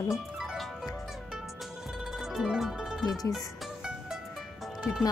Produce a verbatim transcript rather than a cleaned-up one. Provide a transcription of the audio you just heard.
लो। तो ये चीज़ जितना।